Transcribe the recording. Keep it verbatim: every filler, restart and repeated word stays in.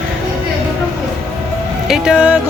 এটা।